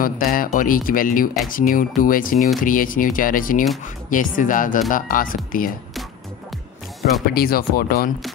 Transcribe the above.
होता है और ई की value h nu, 2h nu, 3h nu, 4h nu या इससे ज़्यादा ज़्यादा आ सकती है। Properties of photon.